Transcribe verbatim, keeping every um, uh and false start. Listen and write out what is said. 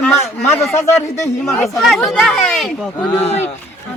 মাজা সাজার হিদে হি মাজা সাজার।